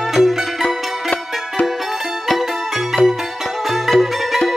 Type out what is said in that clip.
(no speech)